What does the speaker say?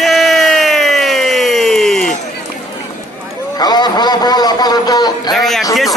খেলার ফলাফল আপাতত দেখা যাক কে।